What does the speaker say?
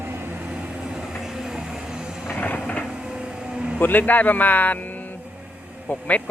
ขุดลึกได้ประมาณ 6 เมตร